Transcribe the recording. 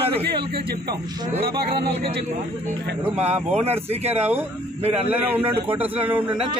వాళ్ళకే చెప్తాం, ప్రభాకర్ అన్న వాళ్ళకే చెప్తాం. ఇప్పుడు మా ఓనర్ సీకే రావు, మీరు అందులోనే ఉండండి, క్వార్టర్స్లోనే ఉండండి అని.